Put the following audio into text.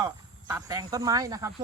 ตัดแต่งต้นไม้นะครับ